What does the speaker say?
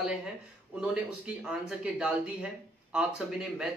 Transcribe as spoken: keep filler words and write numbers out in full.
वाले हैं, उन्होंने उसकी आंसर के डाल दी है। आप सभी ने मैथ।